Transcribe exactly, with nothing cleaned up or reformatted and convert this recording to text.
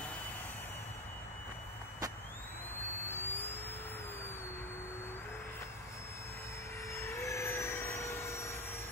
(no speech)